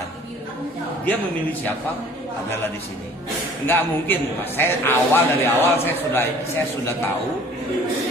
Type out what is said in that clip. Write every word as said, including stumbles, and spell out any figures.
Dia memilih siapa adalah di sini. Nggak mungkin, Mas. Saya awal dari awal saya sudah saya sudah tahu.